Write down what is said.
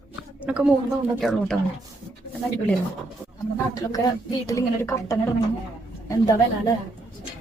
ഇതൊക്കെ 3 പൗണ്ടൊക്കെ ഉള്ളൂ കേട്ടോ. നല്ല അടിപൊളിയല്ലേ? നമ്മുടെ നാട്ടിലൊക്കെ വീട്ടിൽ ഇങ്ങനെ ഒരു കർട്ടൻ ഇടണമെങ്കിൽ എന്താ വില അല്ലേ?